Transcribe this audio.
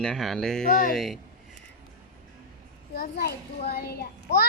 อาหารเลย เสือใส่ตัวเลยอ่ะโอ้